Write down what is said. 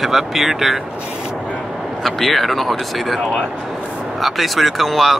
Have a pier there. A pier? I don't know how to say that. A what? A place where you can